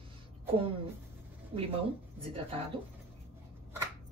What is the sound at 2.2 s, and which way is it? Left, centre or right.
Speech, centre.